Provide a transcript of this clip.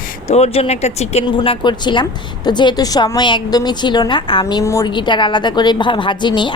তো ওর জন্য একটা চিকেন ভুনা করছিলাম। তো যেহেতু সময় একদমই ছিল না, আমি মুরগিটার আলাদা করে ভাজিনি।